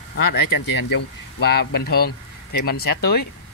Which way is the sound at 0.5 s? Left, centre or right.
Left.